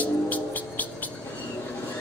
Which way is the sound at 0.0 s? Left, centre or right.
Centre.